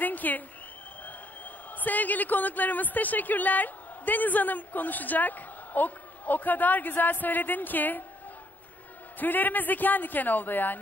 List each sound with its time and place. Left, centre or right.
0.0 s a sound: left
1.8 s speech: left
9.2 s speech: left